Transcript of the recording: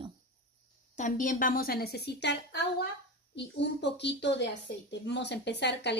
También vamos a necesitar agua y un poquito de aceite. Vamos a empezar calentando.